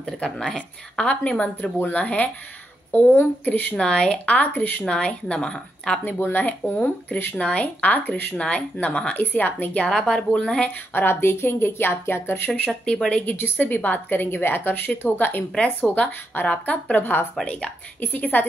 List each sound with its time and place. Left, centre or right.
0.0 s a woman's voice: centre
1.6 s speech: left
3.7 s a woman's voice: centre
4.3 s speech: left
4.8 s a woman's voice: centre
6.0 s a woman's voice: left
7.3 s speech: centre
9.1 s speech: left
9.8 s a woman's voice: centre
10.9 s a woman's voice: left
12.6 s a woman's voice: centre
13.2 s a woman's voice: left